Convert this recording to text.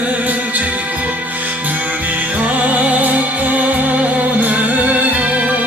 지고 눈이 아파오네요.